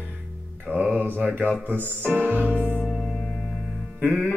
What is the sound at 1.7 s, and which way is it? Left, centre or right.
Speech, right.